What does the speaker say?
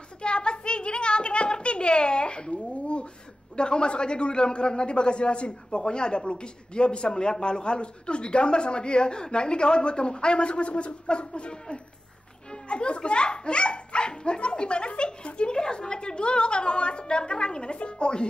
Maksudnya apa sih? Jadi nggak makin nggak ngerti deh. Aduh, udah kamu masuk aja dulu dalam kerang, nanti Bagas jelasin. Pokoknya ada pelukis, dia bisa melihat makhluk halus, terus digambar sama dia. Nah, ini gawat buat kamu. Ayo masuk, masuk, masuk, masuk, masuk. Ayo. Aduh, Gas, Gas. Kamu gimana sih? Jadi kan harus mengecil dulu kalau mau masuk dalam kerang, gimana sih? Oh iya.